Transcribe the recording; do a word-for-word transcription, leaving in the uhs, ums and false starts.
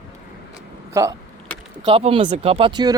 Ka- kapımızı kapatıyorum.